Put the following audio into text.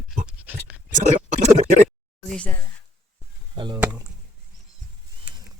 Yogesh Dada. Hello.